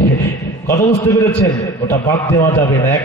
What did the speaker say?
কথা বুঝতে পেরেছেন? ওটা বাদ দেওয়া যাবে না।